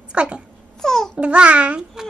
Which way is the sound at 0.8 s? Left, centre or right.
Centre.